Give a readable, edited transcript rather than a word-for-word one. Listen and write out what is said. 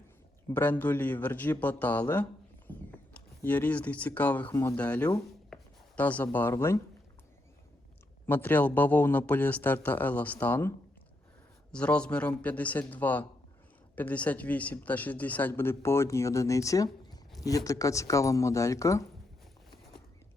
Бренду Livergy Батали. Є різних цікавих моделів та забарвлень. Матеріал бавовна, поліестер та еластан. З розміром 52, 58 та 60 буде по одній одиниці. Є така цікава моделька.